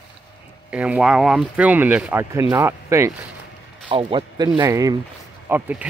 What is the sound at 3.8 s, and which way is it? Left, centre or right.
Speech, right.